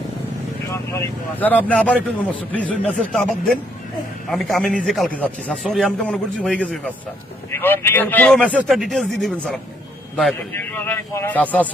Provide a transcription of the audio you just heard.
Sir, আপনি আবার একটু প্লিজ ওই মেসেজটা আবার দেন। আমি নিজে কালকে যাচ্ছি স্যার। সরি, আমি তো মনে করছি হয়ে গেছে কাজটা। পুরো মেসেজটা ডিটেলস দিয়ে দেবেন স্যার আপনি দয়া করে। Sir, sir.